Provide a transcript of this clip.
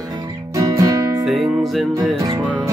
Things in this world.